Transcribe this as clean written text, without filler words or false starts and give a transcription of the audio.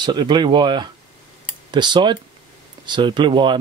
So the blue wire this side, so blue wire